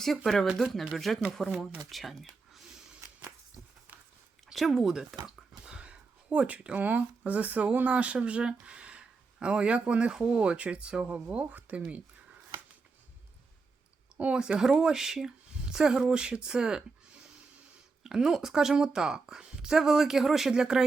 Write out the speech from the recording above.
Всіх переведуть на бюджетну форму навчання. Чи буде так? Хочуть. О, ЗСУ наше вже. О, як вони хочуть цього, Бог ти мій. Ось, гроші. Це гроші, це, ну, скажімо так, це великі гроші для країни.